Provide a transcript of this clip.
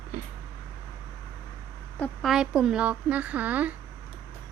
ต่อไปปุ่มล็อกนะคะ